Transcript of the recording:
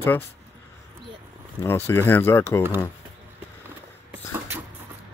Tough? Yeah. Oh, so your hands are cold, huh?